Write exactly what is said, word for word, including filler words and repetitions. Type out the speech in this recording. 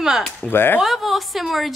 Ué? Ou eu vou ser mordida.